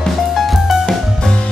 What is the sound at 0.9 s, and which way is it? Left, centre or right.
Music, centre.